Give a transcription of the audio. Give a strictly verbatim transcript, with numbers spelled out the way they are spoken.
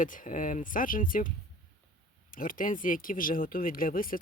Саджанців гортензії, які вже готові для висадки.